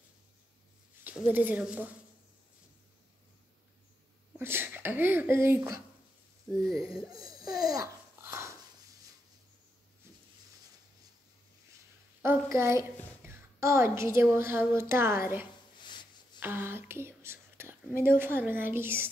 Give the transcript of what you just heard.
Vedete roba? Vedete qua. Ok, oggi devo salutare. Ah, chi devo salutare? Mi devo fare una lista.